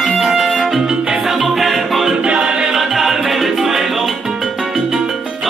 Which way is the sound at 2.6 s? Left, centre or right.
Centre.